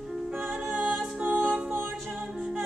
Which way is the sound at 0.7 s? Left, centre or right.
Centre.